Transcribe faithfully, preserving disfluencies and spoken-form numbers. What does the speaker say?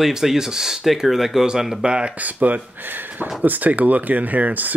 They use a sticker that goes on the backs, but let's take a look in here and see.